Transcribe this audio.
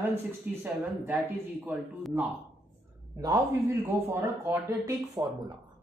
767, that is equal to now. Now we will go for a quadratic formula.